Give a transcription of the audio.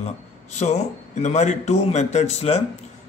So இந்த மாதிரி two மெத்தட்ஸில்.